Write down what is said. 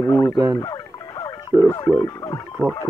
Rules and just like fucking.